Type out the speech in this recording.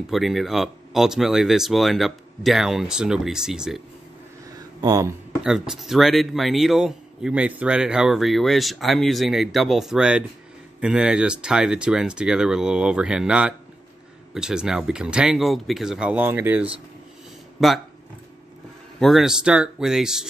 Putting it up. Ultimately, this will end up down so nobody sees it. I've threaded my needle. You may thread it however you wish. I'm using a double thread, and then I just tie the two ends together with a little overhand knot, which has now become tangled because of how long it is. But we're going to start with a